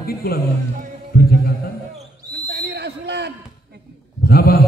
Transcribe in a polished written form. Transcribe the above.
Mungkin kurang berdekatan. Berapa?